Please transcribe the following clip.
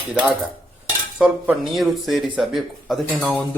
ಇದಾಗ ಸ್ವಲ್ಪ ನೀರು ಸೇರಿಸಬೇಕು. ಅದಕ್ಕೆ ನಾವೊಂದು.